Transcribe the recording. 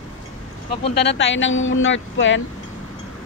Papunta na tayo ng North Point.